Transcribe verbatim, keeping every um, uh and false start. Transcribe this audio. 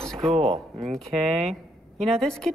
School, okay? You know, this could